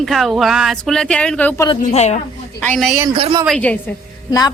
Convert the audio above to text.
ખાવું. હા, સ્કૂલેથી આવીને કોઈ ઉપર જ નથી આવ્યા. અહીં નહીં, એને ઘરમાં વહી જાય છે ના.